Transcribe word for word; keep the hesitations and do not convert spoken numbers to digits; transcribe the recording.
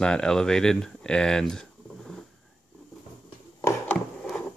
Not elevated, and.